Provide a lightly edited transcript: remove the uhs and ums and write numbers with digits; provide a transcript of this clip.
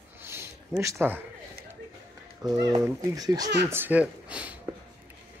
Ništa. XX Lutz je.